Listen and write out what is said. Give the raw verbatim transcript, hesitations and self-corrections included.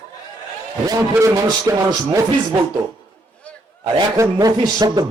রংপুরের মানুষকে মানুষ মফিজ বলতো, আর এখন মফিজ শব্দ।